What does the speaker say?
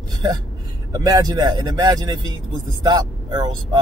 Imagine that. And imagine if he was to stop Errol.